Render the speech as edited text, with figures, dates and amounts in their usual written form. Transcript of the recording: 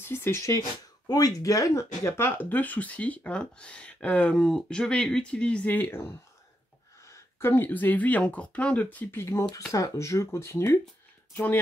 Si c'est chez Oitgen, il n'y a pas de souci. Hein. Je vais utiliser, comme vous avez vu, il y a encore plein de petits pigments, tout ça, je continue. J'en ai